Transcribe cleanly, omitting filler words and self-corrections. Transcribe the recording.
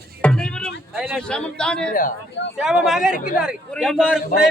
அனைவரும் சமம் தானே? சேமமாக இருக்கின்றார்கள். எவ்வாறு குறை.